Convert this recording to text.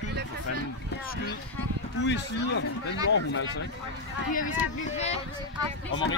For fanden. Skyd. Ude i siderne. Den når hun altså ikke. Ja, vi skal blive ved. Og Marie.